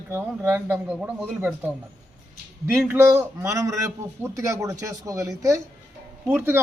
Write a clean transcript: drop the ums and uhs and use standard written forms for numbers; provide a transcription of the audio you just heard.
కార్యక్రమం ర్యాండమ్గా కూడా మొదలు పెడతా ఉన్నారు. దీంట్లో మనం రేపు పూర్తిగా కూడా చేసుకోగలిగితే పూర్తిగా.